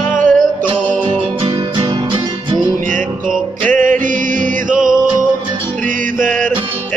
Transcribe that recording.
Alto, muñeco querido, River.